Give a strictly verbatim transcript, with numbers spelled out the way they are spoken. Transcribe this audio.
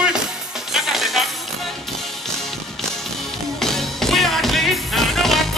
We are clean, now no one.